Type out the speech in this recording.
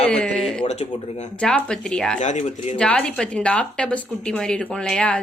உடச்சு போட்டிருக்கேன். ஜாபத்திரியா? ஜாதி பத்திரி. ஜாதி பத்திரி, இந்த ஆக்டோபஸ் குட்டி மாதிரி இருக்கும் இல்லையா?